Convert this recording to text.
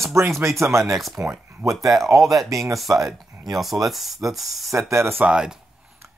This brings me to my next point. With that, all that being aside, you know, so let's set that aside.